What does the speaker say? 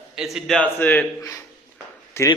এই সিটটা আছে 3।